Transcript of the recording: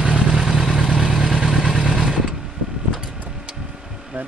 Men